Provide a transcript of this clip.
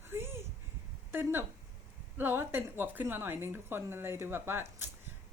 เฮ้ย เต้นแบบ เราว่าเต้นอวบขึ้นมาหน่อยนึงทุกคนเลยดูแบบว่า